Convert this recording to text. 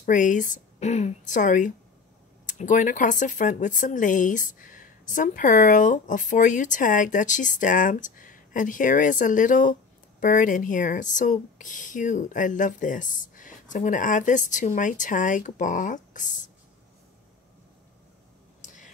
Sprays, sorry, going across the front with some lace, some pearl, a For You tag that she stamped, and here is a little bird in here. It's so cute. I love this. So I'm going to add this to my tag box.